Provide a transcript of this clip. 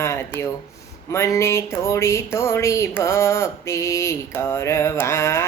દ્યો, મને થોડી થોડી ભક્તિ કરવા.